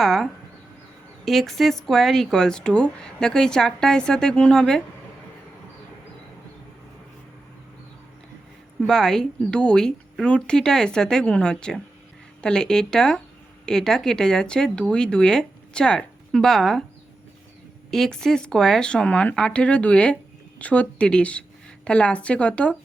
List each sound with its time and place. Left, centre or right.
0.0 s speech: centre
8.9 s speech: centre
17.9 s speech: centre